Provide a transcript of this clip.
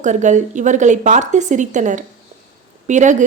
இவர்களை பார்த்து சிரித்தனர். பிறகு.